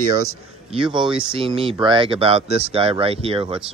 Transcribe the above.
Videos, you've always seen me brag about this guy right here, what's